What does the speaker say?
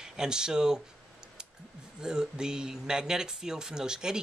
And so the magnetic field from those eddy